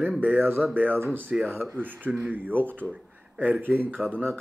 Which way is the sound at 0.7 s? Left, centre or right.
Right.